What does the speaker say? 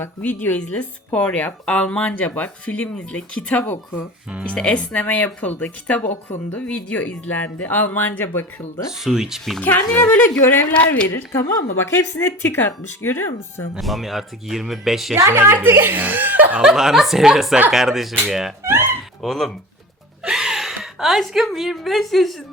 Bak, video izle, spor yap, Almanca bak, film izle, kitap oku. İşte esneme yapıldı, kitap okundu, video izlendi, Almanca bakıldı. Su iç bir litre. Kendine böyle görevler verir, tamam mı? Bak, hepsine tik atmış, görüyor musun? Mami artık 25 yaşına geliyor ya. Allah'ını seviyorsan kardeşim ya. Oğlum. Aşkım 25 yaşında.